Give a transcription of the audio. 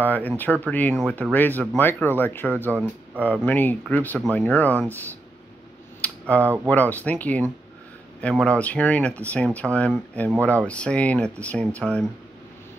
Interpreting with the rays of microelectrodes on many groups of my neurons what I was thinking and what I was hearing at the same time and what I was saying at the same time.